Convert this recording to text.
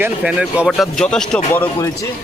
ফ্যানের কভারটা যথেষ্ট বড় করেছি।